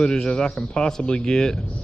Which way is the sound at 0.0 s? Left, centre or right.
Centre.